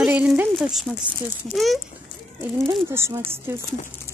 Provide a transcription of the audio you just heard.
Elinde mi taşımak istiyorsun? Elinde mi taşımak istiyorsun?